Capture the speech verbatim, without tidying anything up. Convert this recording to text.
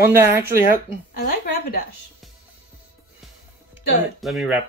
One that actually has... I like Rapidash. Let me, let me wrap.